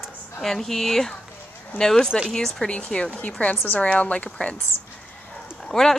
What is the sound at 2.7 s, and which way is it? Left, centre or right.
A woman's voice, centre.